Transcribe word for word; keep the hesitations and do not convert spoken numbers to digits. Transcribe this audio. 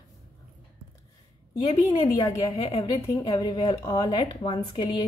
ये भी इन्हें दिया गया है Everything Everywhere All at Once के लिए।